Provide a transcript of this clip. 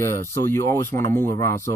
Yeah, so you always want to move around. So.